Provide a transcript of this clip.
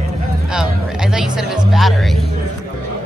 Oh, I thought you said it was battery.